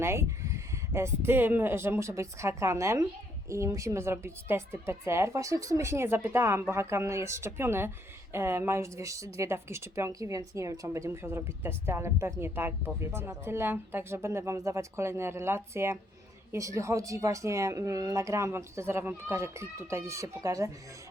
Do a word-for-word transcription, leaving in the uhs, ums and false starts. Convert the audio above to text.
Z tym, że muszę być z Hakanem i musimy zrobić testy P C R. Właśnie w sumie się nie zapytałam, bo Hakan jest szczepiony, e, ma już dwie, dwie dawki szczepionki, więc nie wiem, czy on będzie musiał zrobić testy, ale pewnie tak, bo wiecie, na tyle. Także będę Wam zdawać kolejne relacje. Jeśli chodzi właśnie, mm, nagrałam Wam tutaj, zaraz Wam pokażę klip, tutaj gdzieś się pokażę.